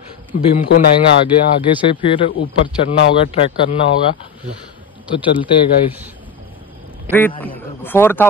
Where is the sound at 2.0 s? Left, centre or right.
Centre.